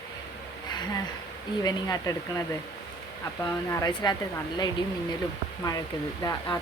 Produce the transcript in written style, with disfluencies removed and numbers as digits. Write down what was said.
Evening ആയിട്ട് എടുക്കണത്. അപ്പോൾ ഞായറാഴ്ച രാത്രി നല്ല ഇടിയും മിന്നലും മഴയൊക്കെ.